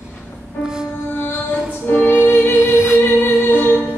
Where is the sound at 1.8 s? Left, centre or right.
Left.